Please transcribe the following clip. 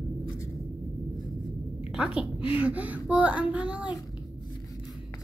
Talking. Well, I'm kind of like.